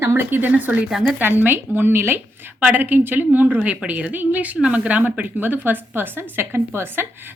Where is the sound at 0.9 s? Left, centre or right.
Centre.